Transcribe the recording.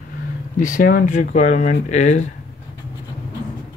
The seventh requirement is